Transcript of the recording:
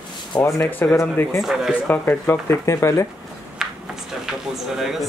और नेक्स्ट अगर हम देखें इसका कैटलॉग देखते हैं पहले। इस टाइप का पोस्टर आएगा।